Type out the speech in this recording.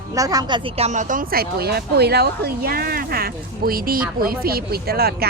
เราทำกสิกรรมเราต้องใส่ปุ๋ยใช่ไหมปุ๋ยเราก็คือหญ้าค่ะ ปุ๋ยดีปุ๋ยฟรีปุ๋ยตลอดกาล